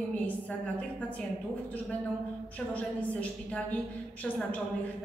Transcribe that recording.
Miejsca dla tych pacjentów, którzy będą przewożeni ze szpitali przeznaczonych.